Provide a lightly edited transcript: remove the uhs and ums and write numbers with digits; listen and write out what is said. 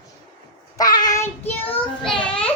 Thank you friends.